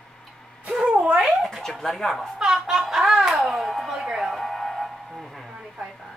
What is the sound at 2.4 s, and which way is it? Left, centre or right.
Speech, centre.